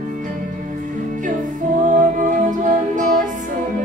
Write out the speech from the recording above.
Que o fogo do amor sobre.